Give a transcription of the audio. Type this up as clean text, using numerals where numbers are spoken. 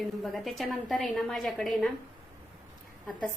बघा, त्याच्यानंतर आहे ना माझ्याकडे ना आता.